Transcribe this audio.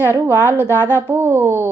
వాళ్ళు దాదాపు.